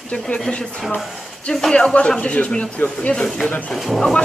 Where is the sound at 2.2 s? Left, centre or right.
Left.